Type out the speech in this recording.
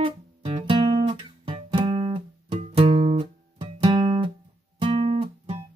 (no speech)